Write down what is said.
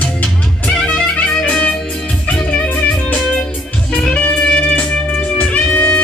(no speech)